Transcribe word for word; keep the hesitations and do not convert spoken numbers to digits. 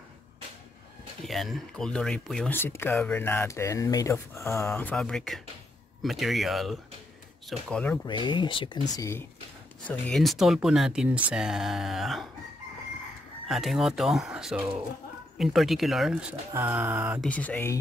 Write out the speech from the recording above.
Yan, corduroy po yung seat cover natin, made of uh, fabric material. So color gray, as you can see. So i-install po natin sa ating auto. So in particular, uh, this is a